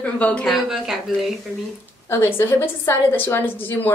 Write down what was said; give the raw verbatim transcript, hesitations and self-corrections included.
Vocab. New vocabulary for me. Okay, so Hiba decided that she wanted to do more.